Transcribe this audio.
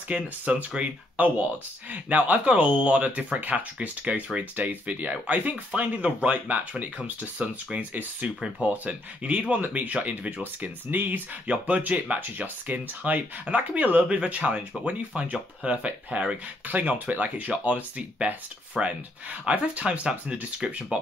Skin Sunscreen Awards. Now, I've got a lot of different categories to go through in today's video. I think finding the right match when it comes to sunscreens is super important. You need one that meets your individual skin's needs, your budget matches your skin type, and that can be a little bit of a challenge, but when you find your perfect pairing, cling onto it like it's your honestly best friend. I've left timestamps in the description box.